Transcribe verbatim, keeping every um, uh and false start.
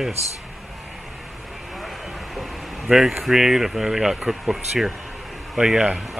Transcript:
Is. Very creative. And they got cookbooks here. But yeah.